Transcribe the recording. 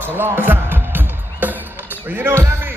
It's a long time. But you know what that means?